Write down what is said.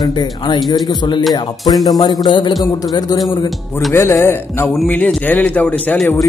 ஆனா இது வரைக்கும் சொல்லலையே அப்படின்ற மாதிரி கூட விளக்கம் கொடுத்திருக்காரு துரைமுருகன். ஒருவேளை நான் உண்மையிலேயே ஜெயலலிதாவுடைய சேலையை உருவி